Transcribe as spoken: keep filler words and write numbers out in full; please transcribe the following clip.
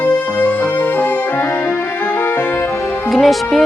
Güneş bir.